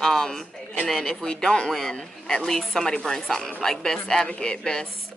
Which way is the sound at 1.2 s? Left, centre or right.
Centre.